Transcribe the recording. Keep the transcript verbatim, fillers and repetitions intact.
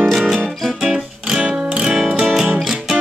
(no speech)